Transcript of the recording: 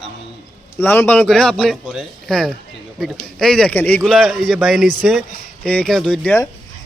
আমি লালন পালন করে আপনি করে হ্যাঁ, এই দেখেন এইগুলা এই যে বাইরে নিচ্ছে এখানে দুইটা।